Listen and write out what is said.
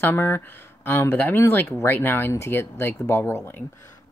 Summer, but that means like right now I need to get like the ball rolling.